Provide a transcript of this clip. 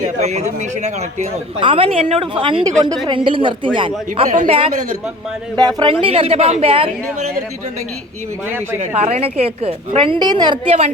ഏത് മെഷീനെ കണക്ട് ചെയ്ത് നോക്കി. അവൻ എന്നോട് വണ്ടി കൊണ്ട് ഫ്രണ്ടിൽ നിർത്തി. ഞാൻ അപ്പം ബാക്ക് ഫ്രണ്ടിൽ നിർത്തിയപ്പോ അവൻ ബാക്ക് വരെ നിർത്തിയിട്ടുണ്ടെങ്കിൽ ഈ മെഷീൻ പറയണ കേക്ക്, ഫ്രണ്ടിൽ നിർത്തിയ വണ്ടി.